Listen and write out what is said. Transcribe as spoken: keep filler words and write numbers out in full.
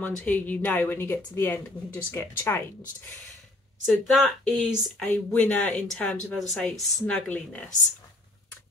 Who you know when you get to the end and can just get changed. So that is a winner in terms of, as I say, snuggliness.